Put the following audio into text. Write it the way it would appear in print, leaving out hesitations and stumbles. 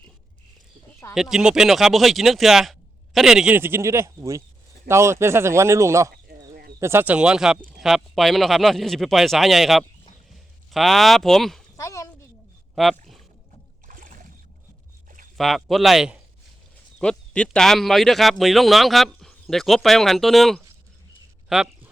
เฮ็ดกินบ่เป็นหรอกครับบ่เคยกินนักเทื่อ คันเฮ็ดให้กินสิกินอยู่เด้อุ้ย เต่าเป็นสัตว์สงวนในลุงเนาะ เออ แม่น เป็นสัตว์สงวนครับ ครับ ปล่อยมันเนาะครับเนาะ เดี๋ยวสิไปปล่อยสาใหญ่ครับ ครับผม สาใหญ่มันกิน ครับ ฝากกดไลค์ กดติดตามมาอยู่ด้วยครับ มื้อนี้ลงหนองครับ ได้กบไปวังหันตัวหนึ่งครับ